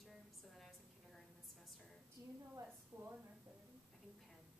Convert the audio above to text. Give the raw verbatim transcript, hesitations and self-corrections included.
So then I was in kindergarten this semester. Do you know what school in North Liberty? I think Penn.